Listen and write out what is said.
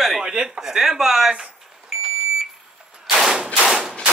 Ready. Oh, I did? Stand by.